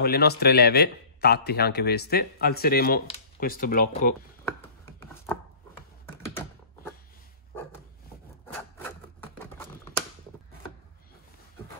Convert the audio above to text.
Con le nostre leve, tattiche anche queste, alzeremo questo blocco.